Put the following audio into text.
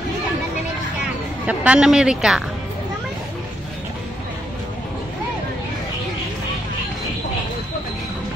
กัปตันอเมริกา